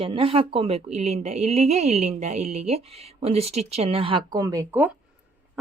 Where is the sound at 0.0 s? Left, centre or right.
Right.